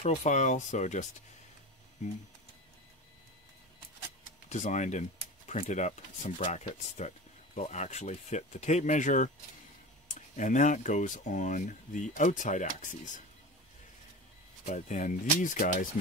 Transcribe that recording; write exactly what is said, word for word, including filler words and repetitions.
Profile, so just designed and printed up some brackets that will actually fit the tape measure, and that goes on the outside axes. But then these guys